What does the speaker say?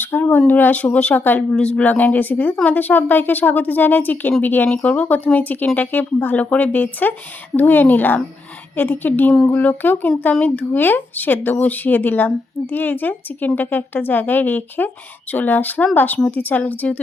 নমস্কার বন্ধুরা, শুভ সকাল। Blues blog and রেসিপিতে তোমাদের সবাইকে স্বাগত জানাই। চিকেন বিরিয়ানি করব। প্রথমে চিকেনটাকে ভালো করে বেছে ধুয়ে নিলাম। এদিকে ডিমগুলোকেও কিন্তু আমি ধুয়ে সেদ্ধ বসিয়ে দিলাম। দিয়ে এই যে চিকেনটাকে একটা জায়গায় রেখে চলে আসলাম। বাসমতি চালের যেহেতু।